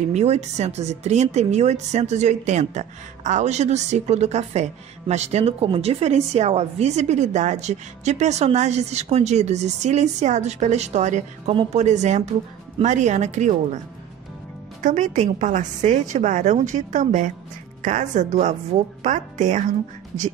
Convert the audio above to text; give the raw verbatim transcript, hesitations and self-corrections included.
mil oitocentos e trinta e mil oitocentos e oitenta, auge do ciclo do café, mas tendo como diferencial a visibilidade de personagens escondidos e silenciados pela história, como por exemplo Mariana Crioula. Também tem o Palacete Barão de Itambé, casa do avô paterno de